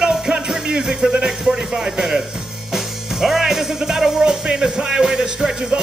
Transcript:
Country music for the next 45 minutes. All right, this is about a world-famous highway that stretches all